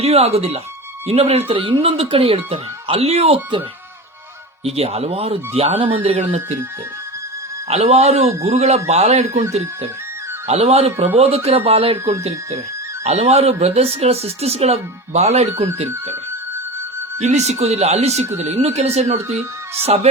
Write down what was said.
ಅಲ್ಲಿಯೂ ಆಗೋದಿಲ್ಲ. ಇನ್ನೊಬ್ರು ಹೇಳ್ತಾರೆ, ಇನ್ನೊಂದು ಕಡೆ ಹೇಳ್ತಾರೆ, ಅಲ್ಲಿಯೂ ಹೋಗ್ತೇವೆ. ಹೀಗೆ ಹಲವಾರು ಧ್ಯಾನ ಮಂದಿರಗಳನ್ನು ತಿರುಗ್ತೇವೆ, ಹಲವಾರು ಗುರುಗಳ ಬಾಲ ಹಿಡ್ಕೊಂಡು ತಿರುಗ್ತೇವೆ, ಹಲವಾರು ಪ್ರಬೋಧಕರ ಬಾಲ ಹಿಡ್ಕೊಂಡು ತಿರುಗ್ತೇವೆ, ಹಲವಾರು ಬ್ರದರ್ಸ್ಗಳ ಸಿಸ್ಟರ್ಸ್ಗಳ ಬಾಲ ಹಿಡ್ಕೊಂಡು ತಿರುಗ್ತೇವೆ. ಇಲ್ಲಿ ಸಿಕ್ಕೋದಿಲ್ಲ, ಅಲ್ಲಿ ಸಿಕ್ಕುದಿಲ್ಲ. ಇನ್ನು ಕೆಲಸ ನೋಡ್ತೀವಿ, ಸಭೆ.